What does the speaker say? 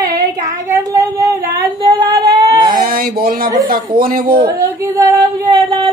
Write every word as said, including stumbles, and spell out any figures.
क्या कर लेंगे, जान देना रे। नहीं बोलना पड़ता, कौन है वो? दोनों की तरफ के।